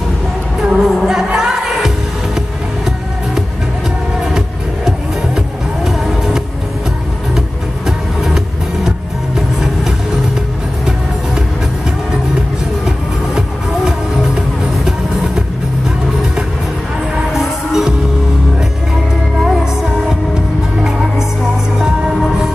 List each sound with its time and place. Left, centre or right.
0.7 s music: centre
5.9 s vehicle: centre
7.3 s music: centre
17.3 s music: centre
19.4 s music: centre
21.7 s music: centre